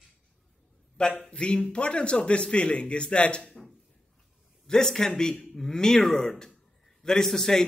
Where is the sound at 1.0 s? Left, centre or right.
Left.